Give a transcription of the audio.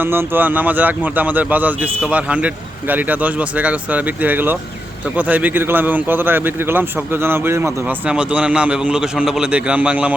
তো নামাজের আগ মুহূর্তে আমাদের বাজাজ ডিসকভার 100 গাড়িটা 10 বছরের কাগজ করা বিক্রি হয়ে গেল। তো কোথায় বিক্রি করলাম এবং কত টাকা বিক্রি করলাম সব কিছু জানাবো ভিডিওর মাধ্যমে। ফার্স্টে আমার দোকানের নাম এবং লোকেশনটা বলে দিই, গ্রাম বাংলা।